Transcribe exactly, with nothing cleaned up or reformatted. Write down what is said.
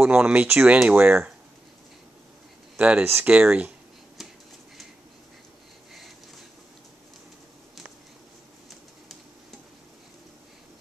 Wouldn't want to meet you anywhere. That is scary.